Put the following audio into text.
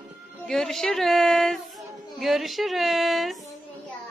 Görüşürüz. Görüşürüz.